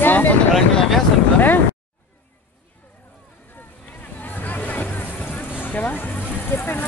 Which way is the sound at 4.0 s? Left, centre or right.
Left.